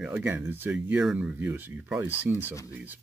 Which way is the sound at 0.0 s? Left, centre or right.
Centre.